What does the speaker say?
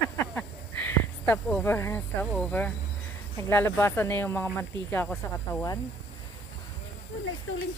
Stop over, stop over. Naglalabasan na yung mga mantika ko sa katawan.